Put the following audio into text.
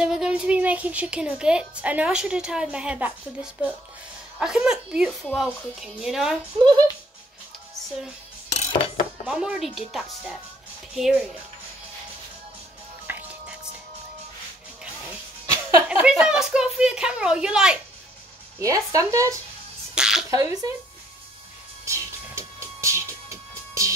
So we're going to be making chicken nuggets. I know I should have tied my hair back for this, but I can look beautiful while cooking, you know? So, Mum already did that step. Period. I did that step. Okay. Every time I scroll through your camera, you're like, Yeah, standard. Proposing.